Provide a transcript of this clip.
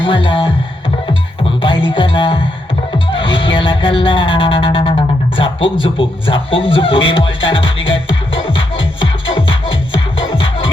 मला मग पाहिली कला, मी केला कल्ला. झापूक झुपूक झापूक झुपूक. मी बोलताना बोलीगत.